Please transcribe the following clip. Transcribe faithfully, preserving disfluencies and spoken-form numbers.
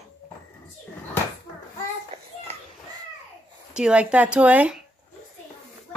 Do you like that toy?